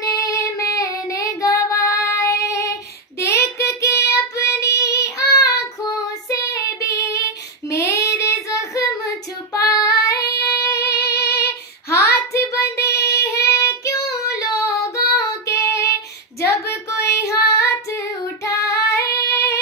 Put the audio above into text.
मैंने गवाए, देख के अपनी आँखों से भी मेरे जख्म छुपाए। हाथ बंधे हैं क्यों लोगों के जब कोई हाथ उठाए।